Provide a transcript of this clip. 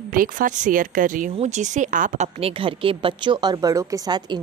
Breakfast share कर रही हूँ, जिसे आप अपने घर के बच्चों और बड़ों के साथ।